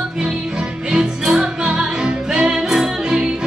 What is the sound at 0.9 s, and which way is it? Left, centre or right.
Music, centre.